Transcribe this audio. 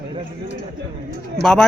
বাবা।